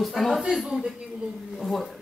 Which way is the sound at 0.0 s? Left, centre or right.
Centre.